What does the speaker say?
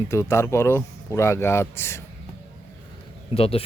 কিন্তু তারপরও পুরা গাছ যত।